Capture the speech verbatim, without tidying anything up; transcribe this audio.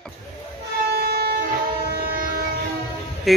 এই।